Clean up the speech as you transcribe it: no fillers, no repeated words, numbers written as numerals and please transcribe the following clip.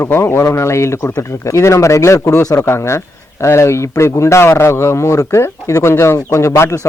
இருக்கும். ஓரளவு நல்லா ஈல்டு கொடுத்துட்ருக்கு. இது நம்ம ரெகுலர் குடுவை சுரக்காங்க. அதில் இப்படி குண்டா வர்றமும் இருக்குது. இது கொஞ்சம் கொஞ்சம் பாட்டில்.